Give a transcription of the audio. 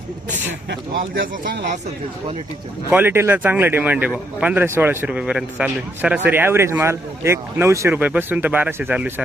माल ज्याचा चांगला असेल त्याची क्वालिटीचे. क्वालिटीला चांगलं डिमांड आहे बा. 1500-1600 रुपयेपर्यंत चालू आहे सरासरी. ॲव्हरेज माल एक 900 रुपयापासून तर 1200 चालू आहे.